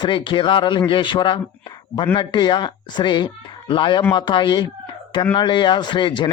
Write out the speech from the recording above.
ಶ್ರೀ ಕೇದಾರಲಿಂಗೇಶ್ವರ, ಬನ್ನಟ್ಟಿಯ ಶ್ರೀ ಲಾಯಮ್ಮ ತಾಯಿ, ತೆನ್ನಳ್ಳಿಯ ಶ್ರೀ.